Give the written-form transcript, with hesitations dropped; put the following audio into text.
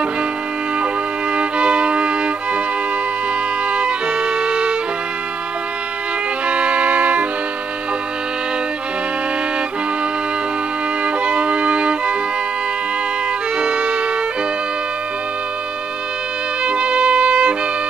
(no speech)